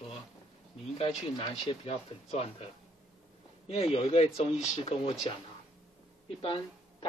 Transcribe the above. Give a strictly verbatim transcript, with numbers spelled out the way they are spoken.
说，你应该去拿一些比较粉状的，因为有一个中医师跟我讲啊，一般。